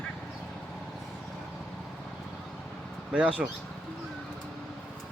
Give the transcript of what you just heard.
ভাই আসো।